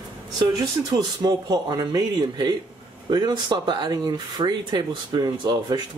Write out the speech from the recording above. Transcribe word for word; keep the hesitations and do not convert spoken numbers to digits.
So just into a small pot on a medium heat, we're going to start by adding in three tablespoons of vegetable